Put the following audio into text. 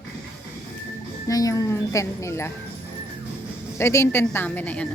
Yan yung tent nila. So, ito yung tent namin. Ayan.